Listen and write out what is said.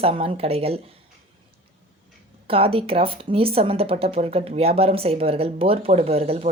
சாமான் கடைகள், காதி கிராஃப்ட், நீர் சம்பந்தப்பட்ட பொருட்கள் வியாபாரம் செய்பவர்கள், போர் போடுபவர்கள்.